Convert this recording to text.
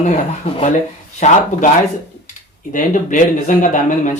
ఉంది కదా, భలే షార్ప్ గాయస్. ఇదేంటి బ్లేడ్ నిజంగా దాని మీద.